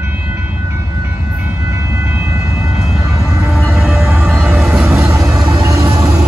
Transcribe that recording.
(no speech)